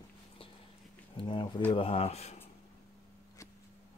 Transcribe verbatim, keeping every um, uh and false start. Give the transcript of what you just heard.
And now for the other half.